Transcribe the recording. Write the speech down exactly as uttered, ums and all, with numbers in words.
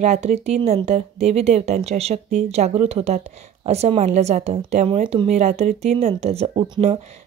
रात्री तीन नंतर देवी देवतांच्या शक्ती जागृत होतात असं मानलं जातं. त्यामुळे तुम्ही रात्री तीन नंतर जर उठणं.